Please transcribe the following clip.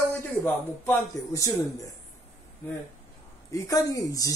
置いておけばもうパンって落ちるんで、ね、いかに自